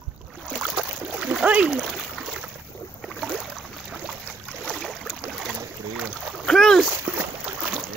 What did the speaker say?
¡Ay! Frío. Cruz.